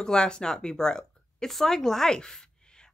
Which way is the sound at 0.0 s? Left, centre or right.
Centre.